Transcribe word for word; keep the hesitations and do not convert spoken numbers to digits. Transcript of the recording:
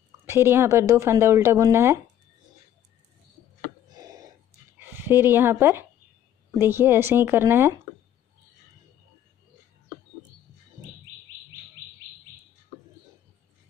फिर यहाँ पर दो फंदा उल्टा बुनना है। फिर यहाँ पर देखिए ऐसे ही करना है।